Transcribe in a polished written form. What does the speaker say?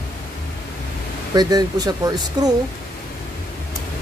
Pwede rin po siya for screw.